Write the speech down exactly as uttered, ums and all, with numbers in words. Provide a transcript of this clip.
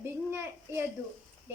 Binna yadu.